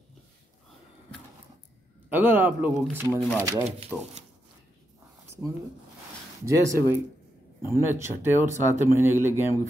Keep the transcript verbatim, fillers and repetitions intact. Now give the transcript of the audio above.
अगर आप लोगों की समझ में आ जाए तो समझ। जैसे भाई हमने छठे और सातवें महीने के लिए गेम की।